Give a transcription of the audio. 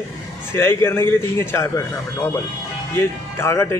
सिलाई करने के लिए 3 या 4 पे रखना है नॉर्मल। ये धागा।